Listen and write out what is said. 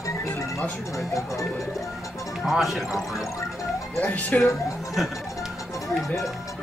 There's a mushroom right there, probably. Oh, I should have gone for it. Yeah, you should have. Free hit.